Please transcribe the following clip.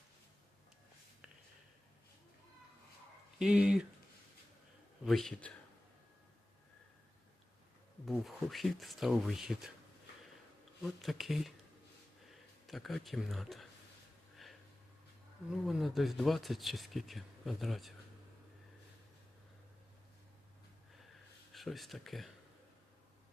І вихід. Був вхід, став вихід. От така кімната. Ну, вона десь 20 чи скільки квадратів. Щось таке.